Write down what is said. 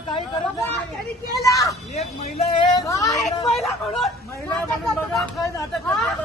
काही करत नाही. बघा, त्यांनी केलं. एक महिला आहे. हा, एक महिला म्हणून महिला म्हणून बघा काय नाटक करते.